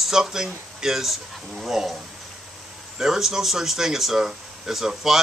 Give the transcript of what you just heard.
Something is wrong. There is no such thing as a